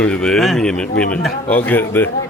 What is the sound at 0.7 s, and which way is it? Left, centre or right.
Speech, centre.